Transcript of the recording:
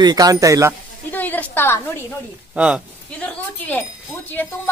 ಕಾಣ್ತಾ ಇಲ್ಲ. ಇದು ಇದ್ರ ಸ್ಥಳ ನೋಡಿ ನೋಡಿ. ಇದ್ರದ್ದು ಊಚಿವೆ ತುಂಬಾ.